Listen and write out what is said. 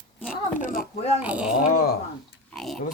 사람들 막 고양이 아.